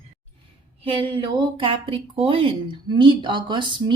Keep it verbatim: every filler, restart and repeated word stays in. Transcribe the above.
Hello, Capricorn! Mid-August.